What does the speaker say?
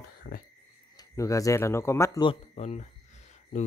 Đây. Nồi gà dẹt là nó có mắt luôn, còn nồi.